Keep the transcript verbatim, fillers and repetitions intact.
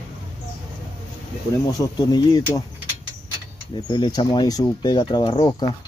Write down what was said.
Le ponemos esos tornillitos. Después le echamos ahí su pega trabarrosca.